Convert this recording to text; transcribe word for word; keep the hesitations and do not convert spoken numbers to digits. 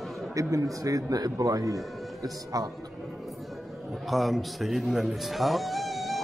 ابن سيدنا إبراهيم إسحاق. مقام سيدنا الإسحاق.